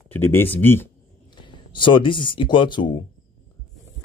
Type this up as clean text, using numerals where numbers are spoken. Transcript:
To the base b. So this is equal to